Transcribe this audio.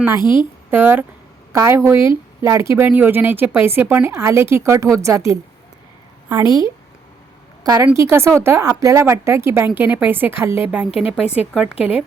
नाही तर काय होईल, लाडकी बहीण योजनेचे पैसे पण आले की कट होत जातील. आणि कारण की कसं होतं, आपल्याला वाटतं की बँकेने पैसे खाल्ले, बँकेने पैसे कट केले.